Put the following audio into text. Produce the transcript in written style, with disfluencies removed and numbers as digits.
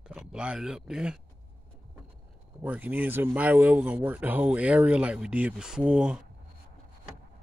Gonna blot it up there. Work it in so might well. We're gonna work the whole area like we did before.